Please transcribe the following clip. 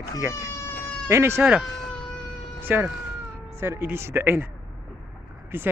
دیگه. اینه شارا. شارا. شارا، ایدی شده، اینه.